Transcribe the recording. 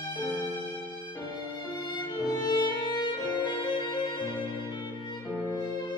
(no speech)